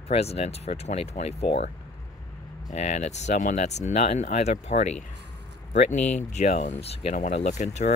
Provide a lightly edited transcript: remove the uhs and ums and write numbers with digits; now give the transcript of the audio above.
President for 2024. And it's someone that's not in either party. Brittinie Jones. Gonna want to look into her.